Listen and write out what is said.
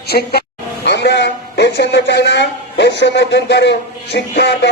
শিক্ষা আমরা বৈষম্য চাই না, বৈষম্য দূর করো শিক্ষার।